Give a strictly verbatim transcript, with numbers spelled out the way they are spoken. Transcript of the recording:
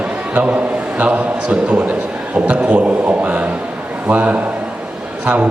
แล้วแล้วส่วนตัวเนี่ยผมตะโกนออกมา ว่า ข้าว